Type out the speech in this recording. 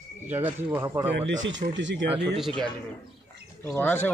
जगह थी वहाँ पड़ा हुआ था, छोटी सी गैली में। तो वहाँ से।